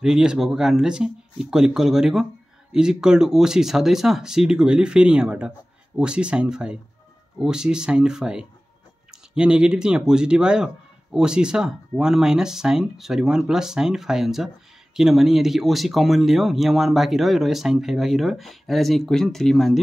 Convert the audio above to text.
Radius भएको कारणले चाहिँ इक्वल इक्वल गरेको। Is equal to OC छँदैछ, सिडीको भ्याल्यु फेरि यहाँबाट OC sine phi, OC sine phi। यहाँ नेगेटिभ थियो, यहाँ पोजिटिभ आयो। ओसी छ 1 minus sine, sorry, 1 plus sine phi हुन्छ, किनभने यहाँदेखि ओसी कमन लियो, यहाँ वान बाँकी रह्यो र यो साइन फाइ बाँकी रह्यो। यसलाई चाहिँ इक्वेसन थ्री मानिदिउँ।